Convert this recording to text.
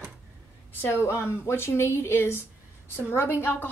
So what you need is some rubbing alcohol.